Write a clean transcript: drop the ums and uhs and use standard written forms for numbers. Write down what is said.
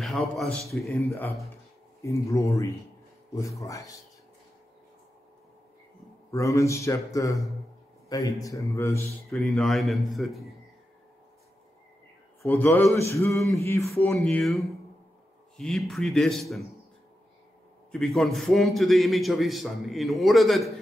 Help us to end up in glory with Christ. Romans chapter 8 and verse 29 and 30. For those whom he foreknew, he predestined to be conformed to the image of his Son, in order that